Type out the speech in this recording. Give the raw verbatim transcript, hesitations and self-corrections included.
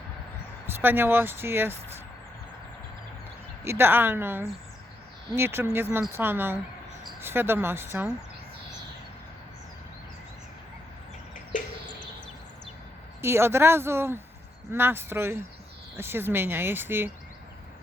Wspaniałości jest idealną, niczym niezmąconą świadomością. I od razu nastrój się zmienia. Jeśli